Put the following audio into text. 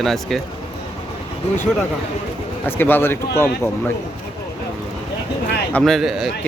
আজকে 200 টাকা। আজকে বাজার একটু কম কম নাকি? আপনার?